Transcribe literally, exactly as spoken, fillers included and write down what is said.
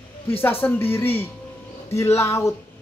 Bisa sendiri di laut.